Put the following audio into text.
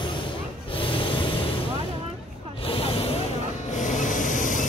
Olha lá.